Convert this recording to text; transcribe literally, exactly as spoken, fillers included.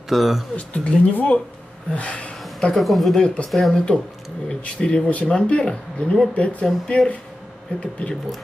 Что для него, так как он выдает постоянный ток четыре и восемь ампера, для него пять ампер — это перебор.